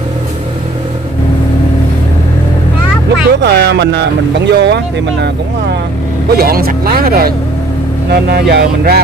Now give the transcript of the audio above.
Lúc trước mình bận vô á thì mình cũng có dọn sạch lá hết rồi, nên giờ mình ra.